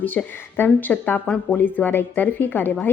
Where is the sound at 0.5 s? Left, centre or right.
Left.